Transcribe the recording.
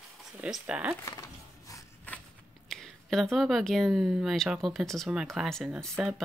So there's that. Because I thought about getting my charcoal pencils for my class in a set, but